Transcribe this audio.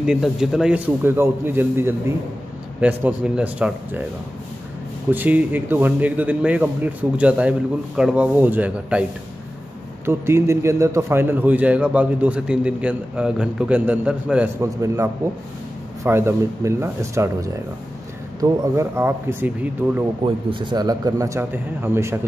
दिन तक जितना ये सूखेगा उतनी जल्दी जल्दी रेस्पॉन्स मिलना स्टार्ट हो जाएगा। कुछ ही एक दो घंटे, एक दो दिन में ये कंप्लीट सूख जाता है, बिल्कुल कड़वा वो हो जाएगा, टाइट। तो 3 दिन के अंदर तो फाइनल हो ही जाएगा, बाकी 2 से 3 दिन के घंटों के अंदर अंदर इसमें रेस्पॉन्स मिलना, आपको फ़ायदा मिलना स्टार्ट हो जाएगा। तो अगर आप किसी भी दो लोगों को एक दूसरे से अलग करना चाहते हैं हमेशा के